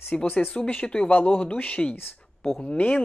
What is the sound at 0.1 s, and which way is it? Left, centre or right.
Speech, centre.